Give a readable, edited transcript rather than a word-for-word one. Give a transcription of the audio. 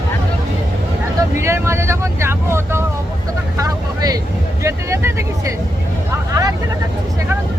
এত ভিড়ের মাঝে যখন যাবো তখন অবস্থা তো খারাপ হবে। যেতে যেতে দেখি শেষ। আর এক জায়গায় যাচ্ছি, সেখানে।